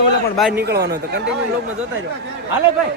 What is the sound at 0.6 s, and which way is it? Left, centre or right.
Speech, right.